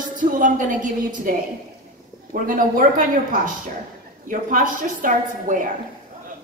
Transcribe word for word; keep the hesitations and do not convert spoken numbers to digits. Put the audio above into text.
Tool I'm gonna give you today. We're gonna work on your posture. Your posture starts where?